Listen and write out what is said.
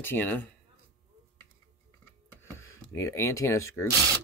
Antenna. Need an antenna screw.